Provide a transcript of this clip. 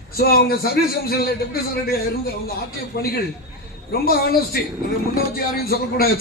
So அவங்க service கமிஷனில் deputy செக்ரட்டரியாக இருந்து அவங்க ஆற்றிய பணிகள் ரொம்ப ஆனஸ்டி. அதை முன்ன வச்சு யாரையும் சொல்லக்கூடாது.